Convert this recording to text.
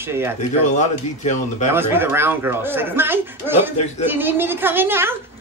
Yeah, They do a lot of detail in the background. That must be the round girl. She's like, do you need me to come in now?